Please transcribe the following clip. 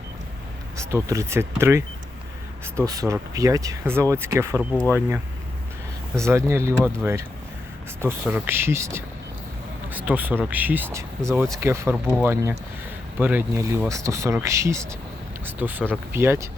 133, 145 заводське фарбування. Задня ліва дверь 146, 146 заводське фарбування. Передня ліва 146, 145.